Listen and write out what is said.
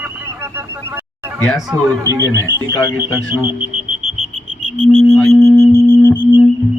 Gas ಹೀಗೇನೆ leak ಆಗಿದ ತಕ್ಷಣ.